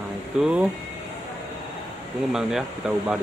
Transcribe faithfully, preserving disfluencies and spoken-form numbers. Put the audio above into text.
Nah, itu tunggu teman ya, kita ubah.